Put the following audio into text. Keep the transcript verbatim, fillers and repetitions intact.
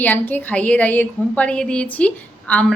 রিয়ানকে খাইয়ে দাইয়ে ঘুম পাড়িয়ে দিয়েছি। আমরা।